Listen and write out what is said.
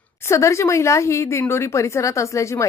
सदरची महिला ही दिंडोरी परिसरात असल्याची माहिती.